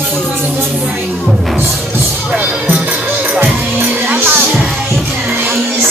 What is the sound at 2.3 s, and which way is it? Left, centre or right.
Music, right.